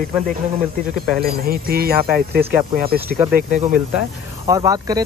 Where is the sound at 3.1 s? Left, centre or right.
Centre.